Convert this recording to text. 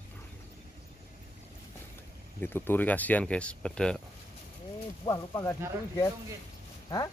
Dituturi kasihan guys pada. Wah, lupa nggak dihitung guys. Hah?